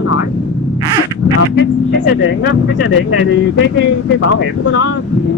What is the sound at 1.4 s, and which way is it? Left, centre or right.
Speech, left.